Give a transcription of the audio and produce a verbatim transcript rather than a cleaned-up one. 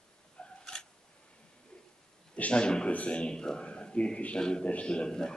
És nagyon köszönjük a képviselőtestületnek.